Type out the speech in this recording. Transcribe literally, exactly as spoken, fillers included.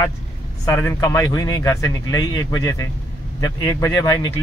आज सारा दिन कमाई हुई नहीं, घर से निकले ही एक बजे थे। जब एक बजे भाई निकले।